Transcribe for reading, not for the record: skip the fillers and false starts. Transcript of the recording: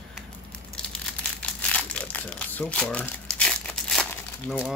But so far, no